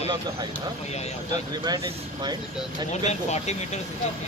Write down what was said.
Of the height, huh? Oh, yeah. Just remain in mind. And More than 40 meters.